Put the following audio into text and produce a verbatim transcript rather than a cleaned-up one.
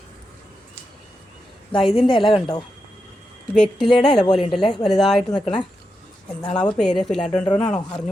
ദാ ഇതിന്റെ ഇല കണ്ടോ, വെറ്റിലയുടെ ഇല പോലെ ഉണ്ടല്ലേ, വലുതായിട്ട് നിൽക്കണേ. എന്താണാവോ പേര്, ഫിലാഡോൺഡ്രോണാണോ അറിഞ്ഞു.